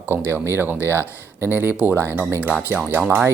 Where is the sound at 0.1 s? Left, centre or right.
Right.